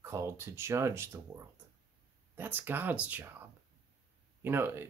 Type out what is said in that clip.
called to judge the world. That's God's job. You know,